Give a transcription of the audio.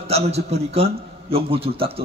땅을 접하니까 0볼트로 딱.